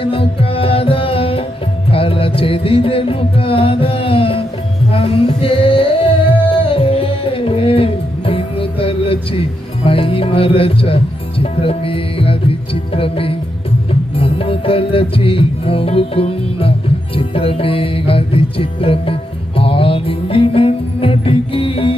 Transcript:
కాదా, కల చెదిరెను కాదా, అంతే నిన్ను తలచి మైమరచ చిత్రమే అది చిత్రమే, నన్ను తలచి నవ్వుకున్న చిత్రమే అది చిత్రమే, ఆ నింగి నిన్నటికీ.